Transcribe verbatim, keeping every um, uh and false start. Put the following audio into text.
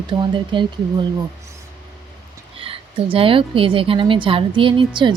তোমাদেরকে আর কি বলবো। তো যাই হোক, এই যে এখানে আমি ঝাড়ু দিয়ে নিচ্ছি।